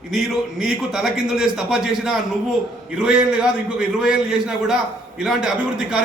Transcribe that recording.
నీకు తలకిందులు చేసి తపస్సు చేసినా నువ్వు 20 ఏళ్ళు కాదు ఇంకొక 20 ఏళ్ళు చేసినా కూడా ఇలాంటి అభివృద్ధి.